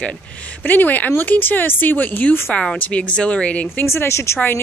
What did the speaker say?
Good. But anyway, I'm looking to see what you found to be exhilarating, things that I should try new.